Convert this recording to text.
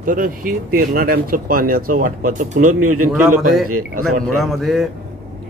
तर ही तेरणा डॅमचं पाण्याचं वाटपाचं पुनर्नियोजन केलं पाहिजे असं मुळामध्ये.